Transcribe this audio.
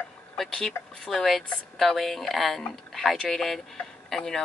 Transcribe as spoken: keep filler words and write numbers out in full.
But keep fluids going and hydrated, and you know,